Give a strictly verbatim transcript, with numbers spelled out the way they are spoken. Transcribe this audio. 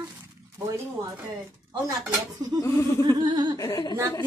Boiling water. Oh, not yet. Not.